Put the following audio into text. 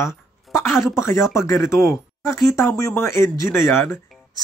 Paano pa kaya pag ganito? Nakita mo yung mga engine na yan?